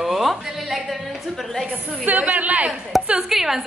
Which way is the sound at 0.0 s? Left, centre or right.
Centre.